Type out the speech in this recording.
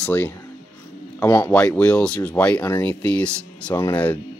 I want white wheels. There's white underneath these, so I'm going to